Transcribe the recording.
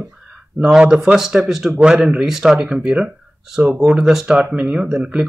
Now the first step is to go ahead and restart your computer. So go to the start menu, then click